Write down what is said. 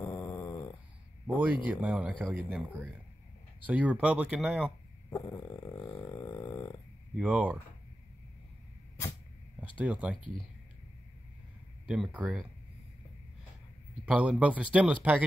Boy, you get mad when I call you a Democrat. So you Republican now? You are. I still think you Democrat. You probably wouldn't vote for the stimulus package.